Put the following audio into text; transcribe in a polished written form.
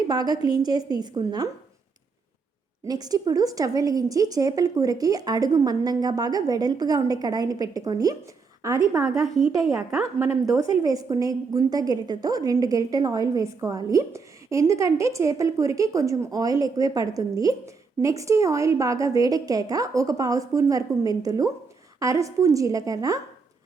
బాగా క్లీన్ చేసి తీసుకుందాం. నెక్స్ట్ ఇప్పుడు స్టవ్ వెలిగించి చేపల కూరకి అడుగు మందంగా బాగా వెడల్పుగా ఉండే కడాయిని పెట్టుకొని అది బాగా హీట్ అయ్యాక మనం దోశలు వేసుకునే గుంత గెరిటతో 2 గెరిటెలు ఆయిల్ వేసుకోవాలి. ఎందుకంటే చేపల కూరకి కొంచెం ఆయిల్ ఎక్కువే పడుతుంది. నెక్స్ట్ ఈ ఆయిల్ బాగా వేడెక్కాక ఒక పావు స్పూన్ వరకు మెంతులు, అర స్పూన్ జీలకర్ర,